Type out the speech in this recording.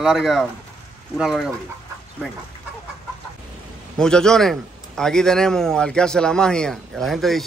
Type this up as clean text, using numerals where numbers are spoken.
Larga, una larga vida. Venga. Muchachones, aquí tenemos al que hace la magia, que la gente dice.